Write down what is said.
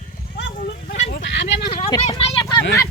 ว่ากูท่านป่าแม่มาหาไม่อย่าพามา